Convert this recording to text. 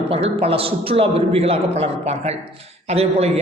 இருப்பார்கள். பல சுற்றுலா விரும்பிகளாக பலர் இருப்பார்கள். அதே போல்.